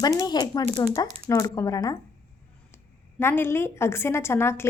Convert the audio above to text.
ಬನ್ನಿ ಹೇಗೆ ಮಾಡೋದು ಅಂತ ನೋಡ್ಕೊಂಬರೋಣ. ನಾನಿಲ್ಲಿ ಅಗಸೆನ ಚೆನ್ನಾಗಿ